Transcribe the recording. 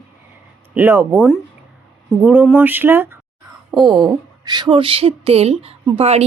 লবণ, গুঁড়ো মশলা ও সর্ষের তেল বাড়ি।